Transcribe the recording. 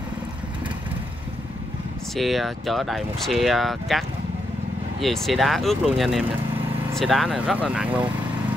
Xe chở đầy một xe cát gì xe đá ướt luôn nha anh em nha. Xe đá này rất là nặng luôn.